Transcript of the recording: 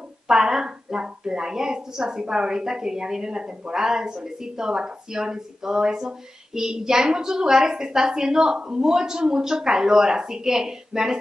Para la playa. Esto es así para ahorita que ya viene la temporada del solecito, vacaciones y todo eso. Y ya hay muchos lugares que está haciendo mucho, mucho calor, así que me han